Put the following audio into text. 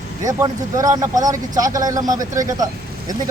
రేపటి నుంచి దొర అన్న పదానికి చాకలి ఐలమ్మ వ్యతిరేకత. ఎందుకంటే.